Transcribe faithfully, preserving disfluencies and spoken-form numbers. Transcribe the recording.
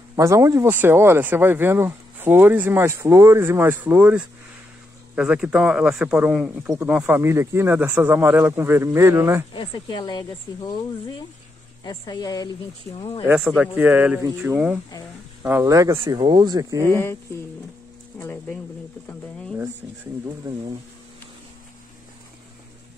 Mas aonde você olha, você vai vendo flores e mais flores e mais flores. Essa aqui tá, ela separou um, um pouco de uma família aqui, né? Dessas amarelas com vermelho, né? é, Essa aqui é a Legacy Rose. Essa aí é a L vinte e um. Essa, essa daqui é a L vinte e um. É. A Legacy Rose aqui. É, que ela é bem bonita também. É sim, sem dúvida nenhuma.